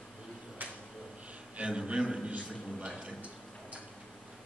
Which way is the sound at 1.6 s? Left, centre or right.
Right.